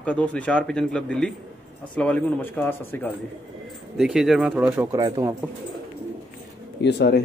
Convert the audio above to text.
आपका दोस्त निशार pigeon club Delhi. अस्सलाम वालेकुम, नमस्कार, सत श्री अकाल जी। देखिए जरा मैं थोड़ा शौक कराता हूँ आपको। ये सारे।